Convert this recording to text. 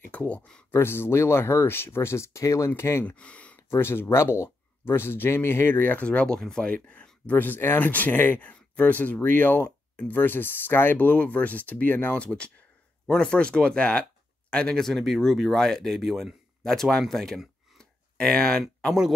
Cool. Versus Leyla Hirsch versus Kaylin King versus Rebel versus Jamie Hayter. Yeah, because Rebel can fight. Versus Anna Jay versus Rio versus Sky Blue versus to be announced, which we're going to first go with that. I think it's going to be Ruby Riott debuting. That's what I'm thinking. And I'm going to go